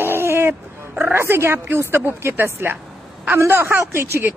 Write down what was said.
Rosa gapga usta bo'lib ketasizlar. A bundoq xalqni ichiga.